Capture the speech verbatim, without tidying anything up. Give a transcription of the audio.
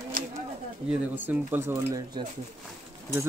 ये देखो सिंपल सा लेट जैसे जैसे।